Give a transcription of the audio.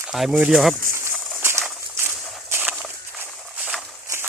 ถ่ายมือเดียวครับ